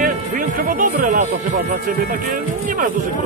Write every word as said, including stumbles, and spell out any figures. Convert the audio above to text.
Wyjątkowo dobre lato chyba dla Ciebie, takie nie masz dużych